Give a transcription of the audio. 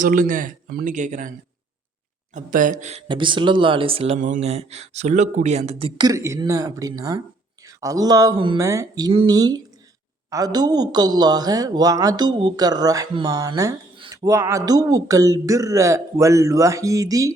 சொல்லுங்க அப்படின்னு கேட்குறாங்க. அப்போ நபி ஸல்லல்லாஹு அலைஹி வஸல்லம் அவங்க சொல்லக்கூடிய அந்த திக்ர் என்ன அப்படின்னா, அல்லாஹும்ம இன்னி அதுவுக்கல்லாஹ வ அதுவுக்கர் ரஹ்மான வ அதுவுக்கல் பிர்ர வல் வஹீதி.